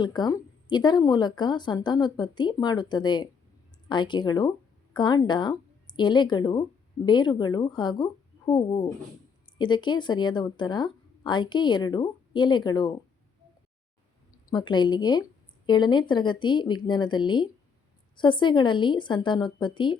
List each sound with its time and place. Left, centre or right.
0.0 s a woman's voice: centre
14.5 s a woman's voice: centre